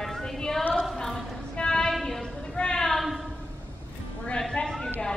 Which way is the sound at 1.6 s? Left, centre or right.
Left.